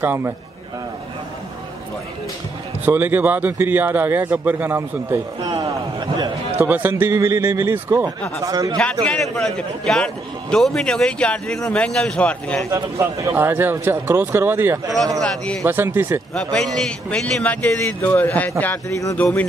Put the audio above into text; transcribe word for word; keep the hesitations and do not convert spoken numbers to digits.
काम है। सोले के बाद में फिर याद आ गया गब्बर का नाम सुनते ही। तो बसंती भी मिली, नहीं मिली इसको? चार दो महीने हो गए, चार तरीक महंगा भी स्वार्थ। अच्छा अच्छा, क्रॉस करवा दिया? क्रॉस करा दिए बसंती से। पहली पहली मझ दो चार तरीक दो महीने।